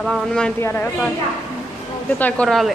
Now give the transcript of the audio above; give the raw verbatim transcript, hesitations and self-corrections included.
On, mä en tiedä, jotain, jotain koralli.